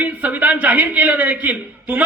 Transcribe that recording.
संविधान जाहीर केलं देखील. तुम्हाला.